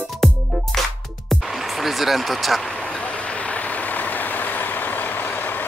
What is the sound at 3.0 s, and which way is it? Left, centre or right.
Vehicle, left.